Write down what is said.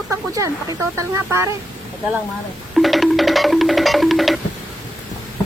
Utang ko dyan. Pakitotal nga, pare. Teka lang, mare.